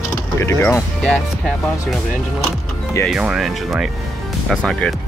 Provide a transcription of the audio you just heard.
Good to go. Gas cap off so you don't have an engine light. Yeah, you don't want an engine light. That's not good.